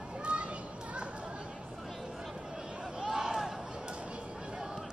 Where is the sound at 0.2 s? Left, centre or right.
Right.